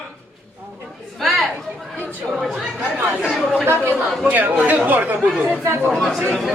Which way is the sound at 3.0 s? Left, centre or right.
Right.